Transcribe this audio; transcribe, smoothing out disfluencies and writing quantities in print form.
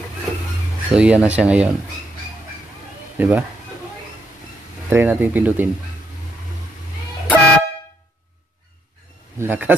So yan na siya ngayon. Diba? Try natin pindutin. Lakas.